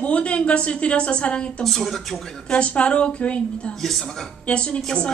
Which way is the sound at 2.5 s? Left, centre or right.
Left.